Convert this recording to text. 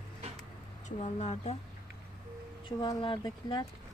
Çuvallarda. Çuvallardakiler.